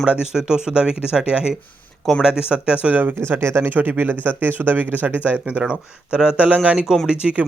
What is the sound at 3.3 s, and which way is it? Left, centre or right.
Speech, right.